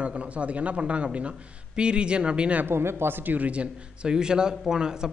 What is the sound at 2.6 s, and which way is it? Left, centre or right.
Speech, right.